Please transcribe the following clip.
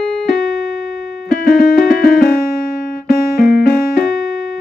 (no speech)